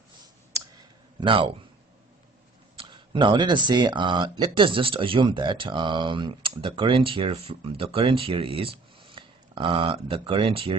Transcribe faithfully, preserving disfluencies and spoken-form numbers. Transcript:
Now, now let us say, uh, let us just assume that um, the current here, the current here is, uh, the current here.